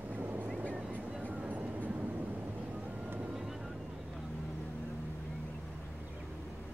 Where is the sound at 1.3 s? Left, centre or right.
Right.